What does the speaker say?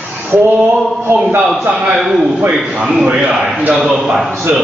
波碰到障碍物会弹回来，这叫做反射。